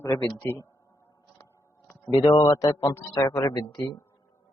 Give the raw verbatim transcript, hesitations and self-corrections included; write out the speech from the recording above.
করে বৃদ্ধি, বিধবা ভাতায় পঞ্চাশ টাকা করে বৃদ্ধি।